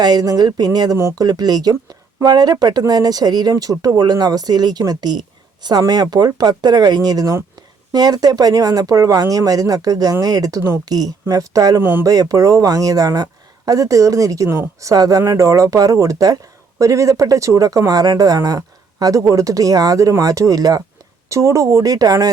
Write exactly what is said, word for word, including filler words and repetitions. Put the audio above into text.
ആയിരുന്നെങ്കിൽ പിന്നെ അത് മൂക്കൊലിപ്പിലേക്കും വളരെ പെട്ടെന്ന് തന്നെ ശരീരം ചുട്ടുപൊള്ളുന്ന അവസ്ഥയിലേക്കും എത്തി. സമയം അപ്പോൾ പത്തര കഴിഞ്ഞിരുന്നു. നേരത്തെ പനി വന്നപ്പോൾ വാങ്ങിയ മരുന്നൊക്കെ ഗംഗ എടുത്തു നോക്കി. മെഫ്താൽ മുമ്പ് എപ്പോഴോ വാങ്ങിയതാണ്. അത് തീർന്നിരിക്കുന്നു. സാധാരണ ഡോളോപ്പാറ് കൊടുത്താൽ ഒരുവിധപ്പെട്ട ചൂടൊക്കെ മാറേണ്ടതാണ്. അത് കൊടുത്തിട്ട് യാതൊരു മാറ്റവും ഇല്ല. ചൂട് കൂടിയിട്ടാണോ?